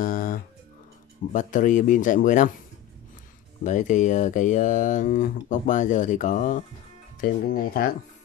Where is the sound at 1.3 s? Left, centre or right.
Left.